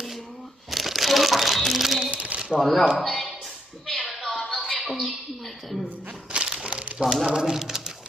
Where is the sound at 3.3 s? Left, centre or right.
Centre.